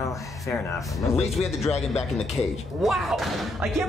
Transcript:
Fair enough. At least we have the dragon back in the cage. Wow! I can't